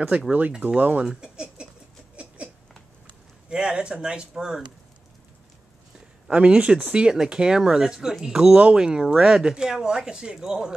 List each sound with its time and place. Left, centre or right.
0.1 s speech: right
0.5 s speech: centre
0.7 s speech: right
1.0 s a sound: centre
3.4 s speech: centre
6.2 s speech: right